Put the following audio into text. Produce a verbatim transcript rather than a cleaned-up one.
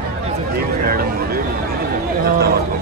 देवी।